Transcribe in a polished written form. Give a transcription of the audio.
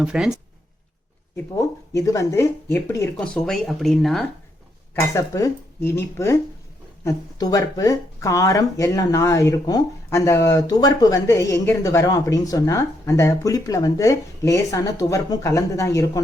Friends, இப்போது இது வந்து எப்படி இருக்கும் சுவை அப்படின்னா, கசப்பு, இனிப்பு, துவர்ப்பு, காரம் எல்லாம் இருக்கும். அந்த துவர்ப்பு வந்து எங்கேருந்து வரும் அப்படின்னு சொன்னால், அந்த புளிப்பில் வந்து லேசான துவர்ப்பும் கலந்து தான் இருக்கும்.